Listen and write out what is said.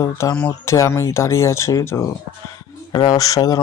তার মধ্যে আমি দাঁড়িয়ে আছি। তো এটা অসাধারণ।